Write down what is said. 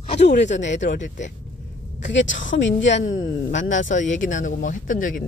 아주 오래전에 애들 어릴 때. 그게 처음 인디안 만나서 얘기 나누고 뭐 했던 적이.